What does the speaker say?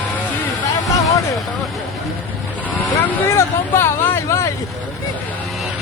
Sì, per favore. Tranquillo, compà, vai, vai.